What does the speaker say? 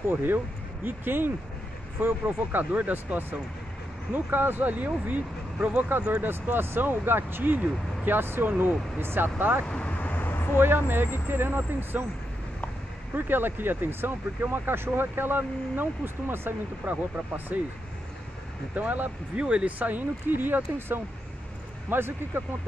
Ocorreu e quem foi o provocador da situação. No caso ali eu vi, provocador da situação, o gatilho que acionou esse ataque foi a Meg querendo atenção. Por que ela queria atenção? Porque é uma cachorra que ela não costuma sair muito para rua para passeio. Então ela viu ele saindo, queria atenção. Mas o que que acontece?